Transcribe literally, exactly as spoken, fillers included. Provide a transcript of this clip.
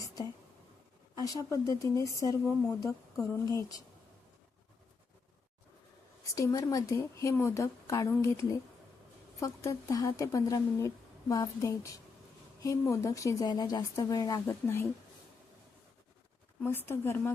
दिसतंय. अशा पद्धतीने सर्व मोदक करून घ्यायचे. स्टीमरमध्ये हे मोदक काढून घेतले. फक्त दहा ते पंधरा मिनिट वाफ द्यायची. हे मोदक शिजायला जास्त वेळ लागत नाही. मस्त गरमा.